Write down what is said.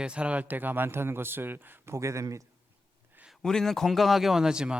살아갈 때가 많다는 것을 보게 됩니다. 우리는 건강하게 원하지만